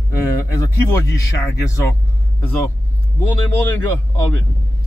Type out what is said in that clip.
Ez a kivagyiság, ez a morning, morning, Albi.